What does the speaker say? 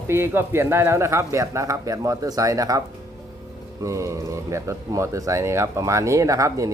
ปีก็เปลี่ยนได้แล้วนะครับแบตนะครับแบตมอเตอร์ไซค์นะครับ นี่แบตรถมอเตอร์ไซค์นี่ครับประมาณนี้นะครับนี่